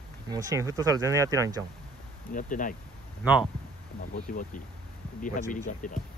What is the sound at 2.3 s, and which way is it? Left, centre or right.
Speech, left.